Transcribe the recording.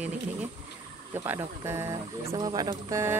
Niki nggih. Ke Pak Dokter. Semua Pak Dokter.